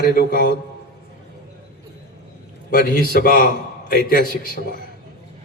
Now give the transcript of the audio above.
लोक आहोत, पण ही सभा ऐतिहासिक सभा आहे.